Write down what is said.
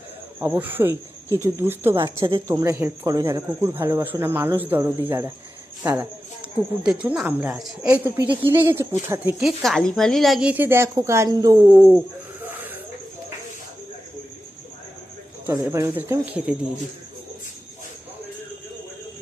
অবশ্যই কিছু দুস্থ বাচ্চাদের তোমরা হেল্প করো, যারা কুকুর ভালোবাসো না, মানুষ দরদি যারা, তারা কুকুরদের জন্য আমরা আছি। এই তো পিঠে কী লেগেছে, কোথা থেকে কালি ফালি লাগিয়েছে দেখো কাণ্ড। চলো এবার ওদেরকে আমি খেতে দিয়ে দিই।